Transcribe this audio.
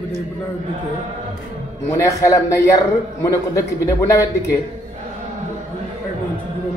Bi day bu nawet dikkee. Mu ne xelam na yar, mu ne ko dëkk bi de bu nawet dikkee. Bu eggoon ci juróom.